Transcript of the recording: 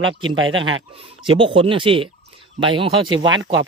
รับกินใบต่างหากสิบ่ขนจังซี่ ใบของเขาสิหวานกรอบ